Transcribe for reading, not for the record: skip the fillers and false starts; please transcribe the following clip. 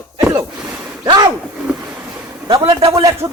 এই চলো। যাও। Double double 100।